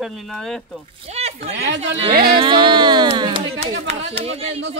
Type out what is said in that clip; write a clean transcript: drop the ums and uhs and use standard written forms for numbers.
Terminar esto. ¡Eso! ¡Eso! Que le caiga para rato porque no.